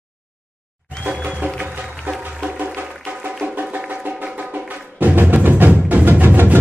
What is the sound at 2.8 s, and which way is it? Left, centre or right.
Music, right.